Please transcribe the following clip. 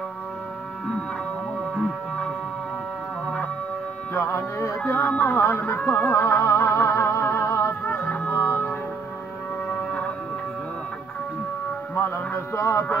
جانی دیامان مسافر، مال مسافر.